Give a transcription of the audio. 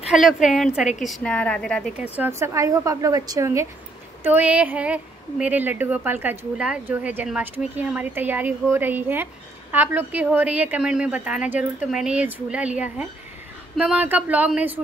Hello friends, हरे कृष्णा, राधे राधे। कैसे हो आप सब? I hope आप लोग अच्छे होंगे। तो ये है मेरे लड्डू गोपाल का झूला, जो है जन्माष्टमी की हमारी तैयारी हो रही है। आप लोग की हो रही है कमेंट में बताना ज़रूर। तो मैंने ये झूला लिया है, मैं वहाँ का ब्लॉग नहीं शूट।